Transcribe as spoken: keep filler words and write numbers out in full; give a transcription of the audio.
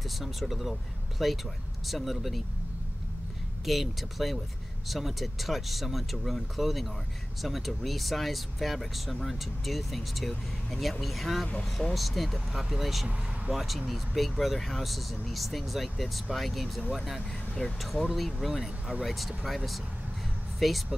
To some sort of little play toy, some little bitty game to play with, someone to touch, someone to ruin clothing or someone to resize fabrics, someone to do things to. And yet we have a whole stint of population watching these Big Brother houses and these things like that, spy games and whatnot, that are totally ruining our rights to privacy. Facebook.